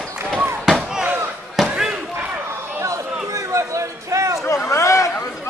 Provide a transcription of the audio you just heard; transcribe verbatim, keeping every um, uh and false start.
Let's go, Red!